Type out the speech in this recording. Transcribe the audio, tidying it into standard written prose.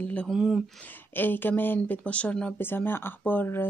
الهموم. كمان بتبشرنا بسماع أخبار.